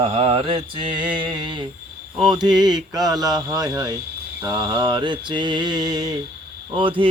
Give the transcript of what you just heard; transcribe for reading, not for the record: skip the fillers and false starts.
তাহার চেয়ে অধিক কালা, হায় হায়, তাহার চেয়ে অধিক।